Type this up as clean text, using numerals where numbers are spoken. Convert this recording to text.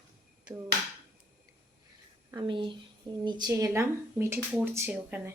তো আমি নিচে এলাম, মিঠি পড়ছে ওখানে।